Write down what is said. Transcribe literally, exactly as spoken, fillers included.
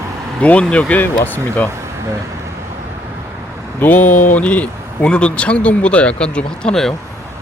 노원역에 왔습니다. 네. 노원이 오늘은 창동보다 약간 좀 핫하네요.